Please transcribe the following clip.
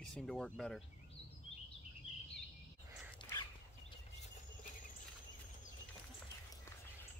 They seem to work better.